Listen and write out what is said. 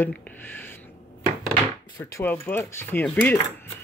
For 12 bucks, can't beat it.